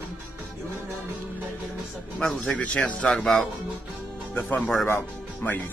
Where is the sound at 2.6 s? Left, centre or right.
Centre.